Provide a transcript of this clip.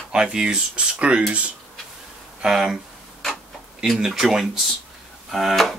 I've used screws in the joints.